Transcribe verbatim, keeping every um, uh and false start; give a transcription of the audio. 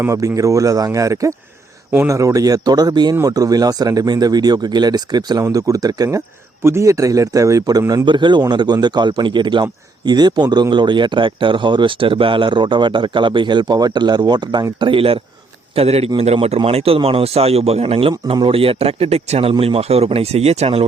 அப்படிங்கிற ஊரில் தாங்க இருக்குது. ஓனருடைய தொடர்பு எண் மற்றும் விலாசம் ரெண்டுமே இந்த வீடியோக்கு கீழே டிஸ்கிரிப்ஷனில் வந்து கொடுத்துருக்கேங்க. புதிய ட்ரெய்லர் தேவைப்படும் நண்பர்கள் ஓனருக்கு வந்து கால் பண்ணி கேட்டுக்கலாம். இதே போன்று உங்களுடைய tractor, harvester, baler, rotavator, கலப்பைகள், power tiller, water tank, trailer, கதிரடிக்கும் இயந்திரம் மற்றும் அனைத்து விதமான விவசாய உபகரணங்களும் நம்மளுடைய Tractor Tech channel மூலியமாக விற்பனை செய்ய சேனலோட.